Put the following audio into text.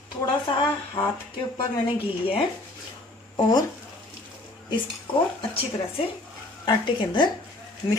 थोड़ा सा हाथ के ऊपर मैंने घी लिया है और इसको अच्छी तरह से आटे के अंदर मिक्स।